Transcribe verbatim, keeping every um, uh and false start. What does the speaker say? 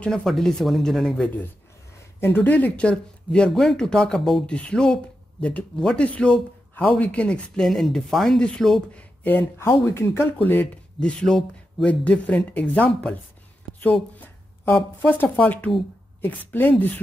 Channel for daily civil engineering videos. In today's lecture, we are going to talk about the slope, that what is slope, how we can explain and define the slope, and how we can calculate the slope with different examples. So uh, first of all, to explain the